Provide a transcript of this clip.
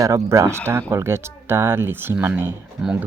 আর ব্রাশটা, কলগেটটা, লিচি মানে মুখ।